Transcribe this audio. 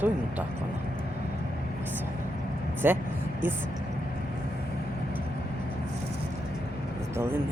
Ну так вона. Ось вона. Це із долини.